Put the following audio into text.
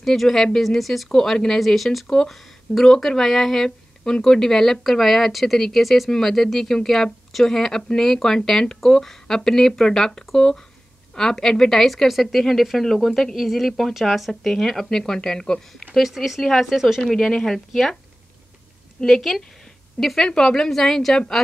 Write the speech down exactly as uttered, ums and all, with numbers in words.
ने जो है बिजनेसेस को, ऑर्गेनाइजेशंस को ग्रो करवाया है, उनको डेवलप करवाया अच्छे तरीके से, इसमें मदद दी, क्योंकि आप जो है अपने कंटेंट को, अपने प्रोडक्ट को आप एडवर्टाइज़ कर सकते हैं, डिफरेंट लोगों तक इजीली पहुंचा सकते हैं अपने कंटेंट को। तो इस इस लिहाज से सोशल मीडिया ने हेल्प किया। लेकिन डिफरेंट प्रॉब्लम्स आए जब।